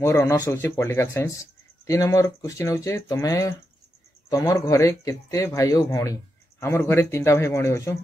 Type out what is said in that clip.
ମୋର୍ honours ହଉଛେ political science. 3 number question ହଉଛେ, ତମର ଘରେ କେତେ ଭାଇ ଓ ଭଉଣୀ? ଆମର୍ ଘରେ ତିନିଟା ଭାଇ ଭଉଣୀ ଅଛୁଁ।